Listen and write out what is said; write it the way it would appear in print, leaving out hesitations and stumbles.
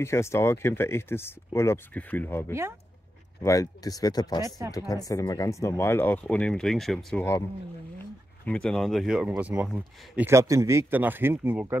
Ich als Dauercamper echtes Urlaubsgefühl habe. Ja. Weil das Wetter passt. Du kannst dann immer ganz normal auch ohne einen Regenschirm zu haben. Miteinander hier irgendwas machen. Ich glaube, den Weg da nach hinten, wo ganz